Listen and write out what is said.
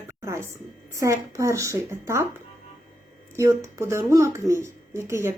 Прекрасні. Це перший етап. І от подарунок мій, який я